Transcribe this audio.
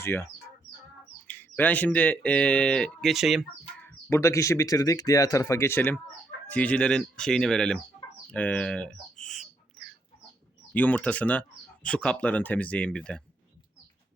Ben şimdi geçeyim. Buradaki işi bitirdik. Diğer tarafa geçelim. Civcivlerin şeyini verelim. Yumurtasını, su kaplarını temizleyeyim bir de.